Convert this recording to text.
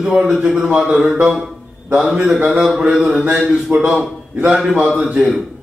వాళ్ళు చెప్పిన మాట వినటం, దాని మీద కంగారు పడేదో నిర్ణయం తీసుకోవటం ఇలాంటివి మాత్రం చేయరు.